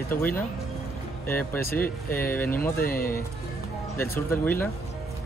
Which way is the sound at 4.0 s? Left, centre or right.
Centre.